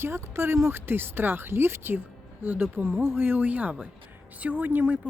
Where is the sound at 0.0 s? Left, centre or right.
Right.